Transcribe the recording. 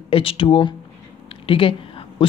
H2O, ठीक है।